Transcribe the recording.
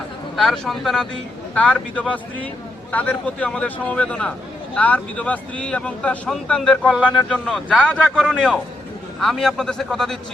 তার সন্তানাদি, তার বিধবা স্ত্রী, তাদের প্রতি আমাদের সমবেদনা। তার বিধবা স্ত্রী এবং তার সন্তানদের কল্যাণের জন্য যা যা করণীয় আমি আপনাদের সাথে কথা দিচ্ছি।